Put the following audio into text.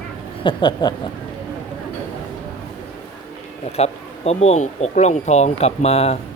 นะครับมะม่วงอกล่องทองกลับมา